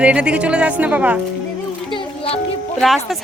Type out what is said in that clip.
ড্রেনের দিকে চলে যাস না বাবা, রাস্তা।